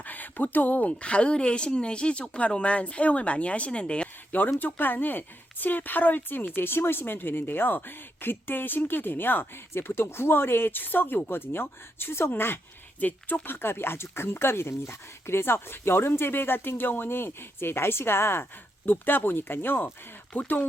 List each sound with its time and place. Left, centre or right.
0.0 s speech: left
4.3 s a woman's voice: left
13.0 s a woman's voice: left
18.9 s a woman's voice: left